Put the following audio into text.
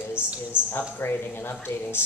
Is upgrading and updating.